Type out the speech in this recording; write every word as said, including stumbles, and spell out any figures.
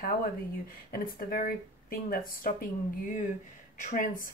Over you, and it's the very thing that's stopping you transforming.